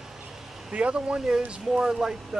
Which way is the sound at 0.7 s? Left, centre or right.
Right.